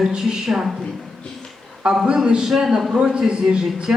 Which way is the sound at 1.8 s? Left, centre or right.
Centre.